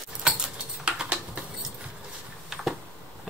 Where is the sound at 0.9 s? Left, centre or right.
Centre.